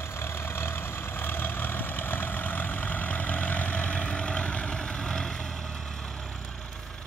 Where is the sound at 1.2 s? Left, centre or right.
Left; by 5.3 s centre.